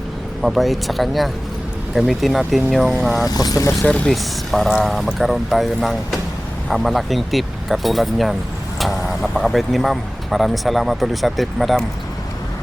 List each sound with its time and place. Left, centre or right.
0.4 s speech: centre
3.2 s speech: left
3.8 s speech: centre
4.1 s speech: centre